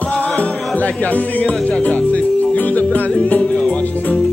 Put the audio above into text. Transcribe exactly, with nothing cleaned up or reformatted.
I like you singing, Jaja. Say, use the plan. Yeah, watch yourself.